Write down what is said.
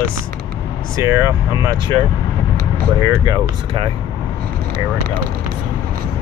Sierra, I'm not sure, but here it goes, okay? Here it goes.